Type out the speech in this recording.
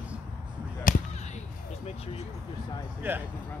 Just make sure you put your size so you guys don't run.